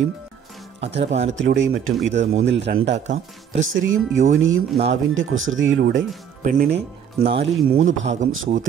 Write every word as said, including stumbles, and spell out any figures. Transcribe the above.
അധരപാനത്തിലൂടെയും മറ്റും ഇത് മൂന്നിൽ രണ്ടാക്കാം. ത്രിസരിയും യോനിയും നാവിൻ്റെ കുസൃതിയിലൂടെ പെണ്ണിനെ നാലിൽ മൂന്ന് ഭാഗം സുഖത്തിൽ.